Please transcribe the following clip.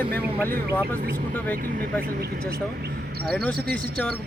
మేము మళ్ళీ వాపస్ తీసుకుంటాం వెహికల్, మీ పైసలు మీకు ఇచ్చేస్తాము. ఎన్ఓసి తీసి ఇచ్చే వరకు.